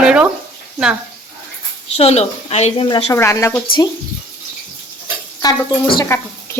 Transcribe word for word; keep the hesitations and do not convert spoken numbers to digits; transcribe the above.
পনেরো না ষোলো। আর এই যে আমরা সব রান্না করছি। কাটো তরমুজটা কাটো।